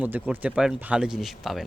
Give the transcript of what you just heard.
মধ্যে করতে পারেন, ভালো জিনিস পাবেন।